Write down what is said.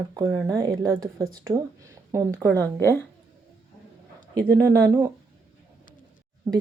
ಮಾಡ್ಕೊಳ್ಳೋಣ ಎಲ್ಲದು ಫಸ್ಟು ಹೊಂದ್ಕೊಳ್ಳೋಂಗೆ. ಇದನ್ನು ನಾನು.